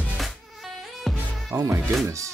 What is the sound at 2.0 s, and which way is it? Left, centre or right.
Speech, right.